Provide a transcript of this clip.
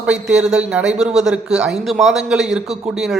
தேர்தல் நடைபெறுவதற்கு 5 மாதங்களே இருக்கக்கூடிய.